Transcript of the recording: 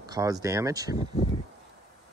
Cause damage.